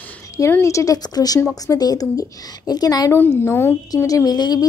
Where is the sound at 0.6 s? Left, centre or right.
Left.